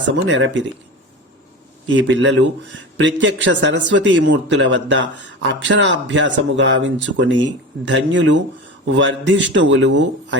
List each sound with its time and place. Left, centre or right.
0.1 s a man's voice: right
1.9 s a man's voice: right